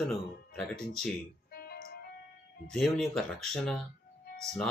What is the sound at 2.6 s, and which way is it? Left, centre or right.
Speech, centre.